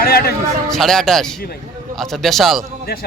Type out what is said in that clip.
28.5। আচ্ছা, দেশাল।